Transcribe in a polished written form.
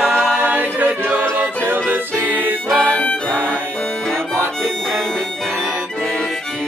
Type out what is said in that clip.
I could yodel till the seas run dry. I'm walking hand in hand with you.